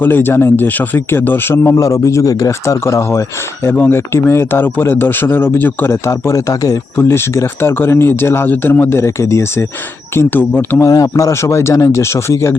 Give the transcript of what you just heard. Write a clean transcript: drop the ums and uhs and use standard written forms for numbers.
সকলেই জানেন যে শফিককে ধর্ষণ মামলার অভিযোগে গ্রেফতার করা হয় এবং একটি মেয়ে তার উপরে ধর্ষণের অভিযোগ করে, তারপরে তাকে পুলিশ গ্রেফতার করে নিয়ে জেল হাজতের মধ্যে রেখে দিয়েছে। কিন্তু বর্তমানে আপনারা সবাই জানেন যে শফিক এক।